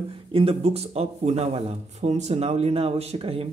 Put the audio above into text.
In the books of Poonawalla, फर्मचं नाव लिहिणं आवश्यक आहे.